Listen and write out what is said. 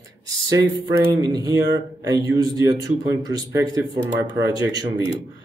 Save frame in here and use the 2-point perspective for my projection view.